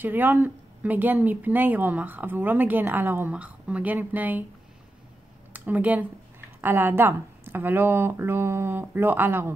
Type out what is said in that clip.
שריון מגן מפני רומח, אבל הוא לא מגן על הרומח, הוא מגן על האדם, אבל לא על הרומח.